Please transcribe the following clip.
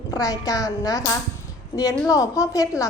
รายการนะคะเหรียญหล่อพ่อเพชรหลัง